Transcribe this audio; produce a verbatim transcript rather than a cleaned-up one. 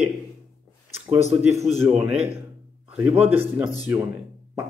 E questa diffusione arriva a destinazione, ma